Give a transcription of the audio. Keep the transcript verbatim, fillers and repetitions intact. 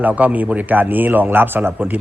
เราก็มีบริการนี้รองรับสำหรับคนที่